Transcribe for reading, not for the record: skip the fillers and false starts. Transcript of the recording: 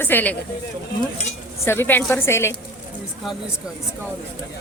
Sale है क्या? सभी पैंट पर सेल है. इसका भी, इसका, इसका और इसका.